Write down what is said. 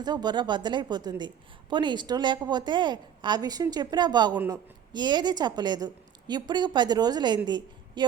బుర్ర బద్దలైపోతుంది. పోనీ ఇష్టం లేకపోతే ఆ విషయం చెప్పినా బాగుండు. ఏదీ చెప్పలేదు. ఇప్పటికి 10 రోజులైంది.